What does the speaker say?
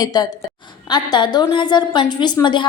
येतात. आता 2025मध्ये हा.